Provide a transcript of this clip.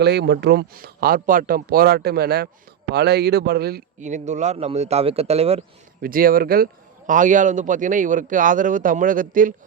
மற்றும் ஆர்ப்பாட்டம், போராட்டம் என பல ஈடுபாடுகளில் இணைந்துள்ளார் நமது தவெக தலைவர் விஜய் அவர்கள். ஆகையால் வந்து பார்த்திங்கன்னா இவருக்கு ஆதரவு தமிழகத்தில்.